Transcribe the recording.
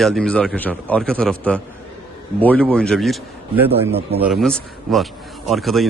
Geldiğimizde arkadaşlar, arka tarafta boylu boyunca bir led aydınlatmalarımız var. Arkada yine